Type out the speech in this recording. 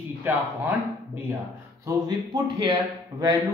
Theta upon dr. So we put here value.